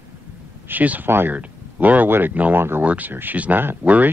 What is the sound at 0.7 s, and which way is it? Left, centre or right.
Speech, right.